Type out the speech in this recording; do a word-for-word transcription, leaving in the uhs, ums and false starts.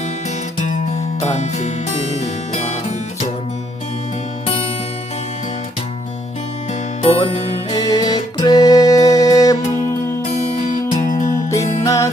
ทำสิ่งที่วายชน พลเอกเปรม ติณ